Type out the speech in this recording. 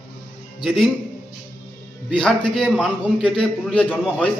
যেদিন বিহার থেকে মানভূম কেটে পুরুলিয়া জন্ম হয়।